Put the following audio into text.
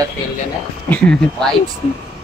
तेल लेने वाइप्स।